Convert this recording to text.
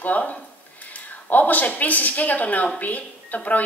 Όπως επίσης και για τον ΕΟΠΥΥ, το